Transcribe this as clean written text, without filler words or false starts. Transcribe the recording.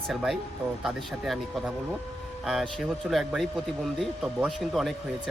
রাসেল ভাই, তো তাদের সাথে আমি কথা বলবো। সে হচ্ছিল একবারই প্রতিবন্ধী, তো বয়স কিন্তু অনেক হয়েছে।